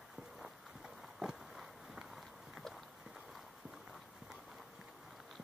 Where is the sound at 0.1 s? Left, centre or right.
Centre.